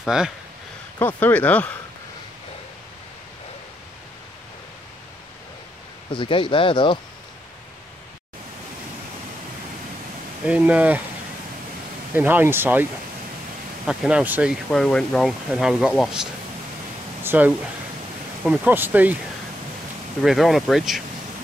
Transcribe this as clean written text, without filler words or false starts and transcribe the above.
There. Got through it though. There's a gate there though. In hindsight, I can now see where we went wrong and how we got lost. So when we crossed the river on a bridge,